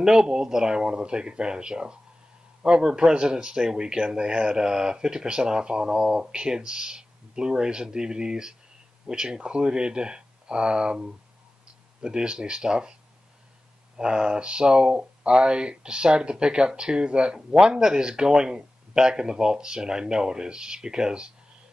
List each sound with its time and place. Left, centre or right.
0.0 s speech: centre
13.9 s speech: right